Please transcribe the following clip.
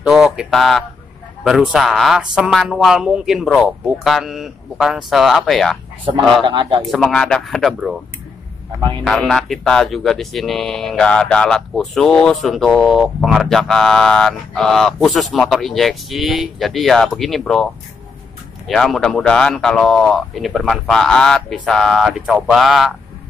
Itu kita berusaha semanual mungkin bro, bukan se apa ya, Semengada-ngada gitu. Semengada-ngada bro. Memang ini karena kita juga di sini nggak ada alat khusus untuk mengerjakan khusus motor injeksi, jadi ya begini bro. Ya mudah-mudahan kalau ini bermanfaat bisa dicoba.